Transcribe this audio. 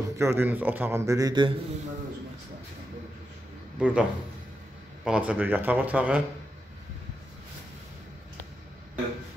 Gördüyünüz otağın biri idi. Burada balaca bir yataq otağı.